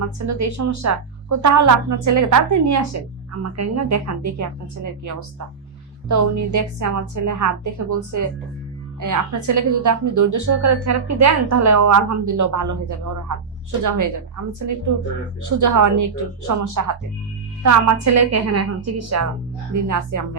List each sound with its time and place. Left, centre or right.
0.0 s a woman's voice: right
19.7 s speech: right